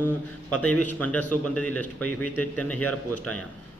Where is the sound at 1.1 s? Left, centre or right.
Centre.